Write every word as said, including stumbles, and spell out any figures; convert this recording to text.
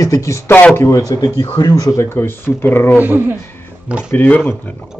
Такие сталкиваются, и такие хрюша такой супер робот. Можешь перевернуть, наверное.